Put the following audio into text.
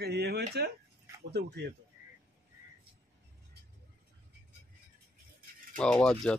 ইয়ে হয়েছে, ওতে উঠে যেত। আওয়াজ যাচ্ছে।